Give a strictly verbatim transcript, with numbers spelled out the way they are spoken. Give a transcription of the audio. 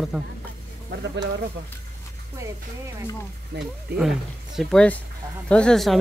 Marta, ¿puede lavar ropa? Puede, puede. Mentira. Sí, pues. Entonces,